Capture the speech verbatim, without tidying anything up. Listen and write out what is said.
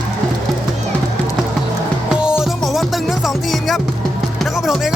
โอ้ต้องบอกว่าตึงทั้งสองทีมครับ นครปฐมเอง